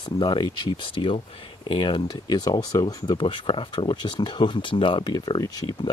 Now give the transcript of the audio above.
Not a cheap steel, and is also the Bushcrafter, which is known to not be a very cheap knife.